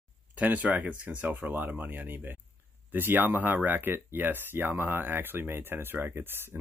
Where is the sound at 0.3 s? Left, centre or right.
Right.